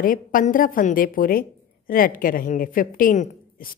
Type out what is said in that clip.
15 फंदे पूरे रेड के रहेंगे, 15।